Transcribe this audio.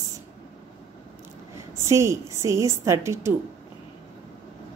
C is 32.